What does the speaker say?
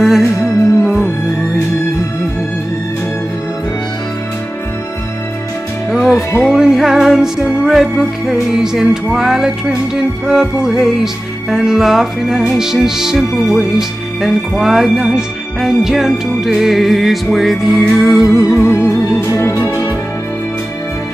Memories of holding hands and red bouquets and twilight trimmed in purple haze and laughing eyes and simple ways and quiet nights and gentle days with you.